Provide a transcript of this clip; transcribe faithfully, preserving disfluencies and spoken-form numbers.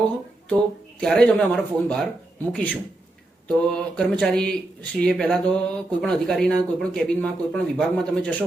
તો ત્યારે જ અમે અમારો ફોન બહાર મૂકીશું. તો કર્મચારી શ્રીએ પહેલાં તો કોઈપણ અધિકારીના કોઈપણ કેબિનમાં, કોઈપણ વિભાગમાં તમે જશો.